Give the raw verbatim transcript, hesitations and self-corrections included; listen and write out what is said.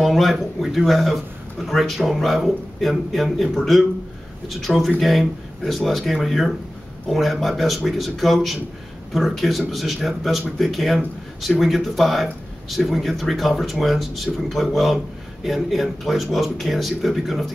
Rival. We do have a great, strong rival in, in, in Purdue. It's a trophy game. It's the last game of the year. I want to have my best week as a coach and put our kids in position to have the best week they can. See if we can get the five, see if we can get three conference wins, and see if we can play well and, and play as well as we can, and see if they'll be good enough to